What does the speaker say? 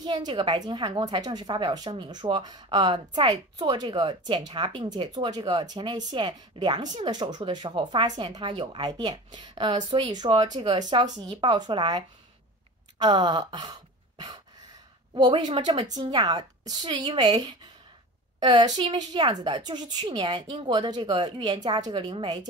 天这个白金汉宫才正式发表声明说，在做这个检查并且做这个前列腺良性的手术的时候，发现他有癌变。所以说这个消息一爆出来，我为什么这么惊讶？是因为是这样子的，就是去年英国的这个预言家这个灵媒。